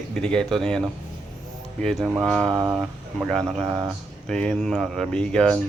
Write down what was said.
Binigay ito ni ano, bigay ito ng mga mag-anak natin, mga kaibigan.